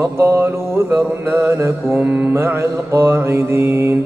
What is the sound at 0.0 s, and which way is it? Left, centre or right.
Mantra, right.